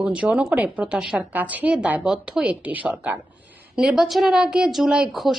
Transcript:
জনগণের প্রত্যাশার কাছে দায়বদ্ধ একটি সরকার। নির্বাচনের আগে জুলাই ঘোষণা।